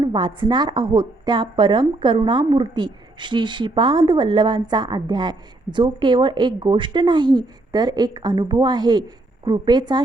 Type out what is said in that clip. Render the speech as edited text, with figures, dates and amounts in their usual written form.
वाचणार आहोत त्या परम करुणामूर्ती श्री श्रीपाद वल्लभांचा अध्याय, जो केवळ एक गोष्ट नाही तर एक अनुभव आहे, कृपेचा.